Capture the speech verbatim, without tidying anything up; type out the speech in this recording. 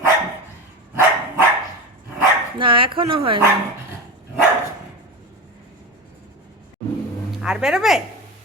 না, এখনো হয়নি। আর বেরোবে?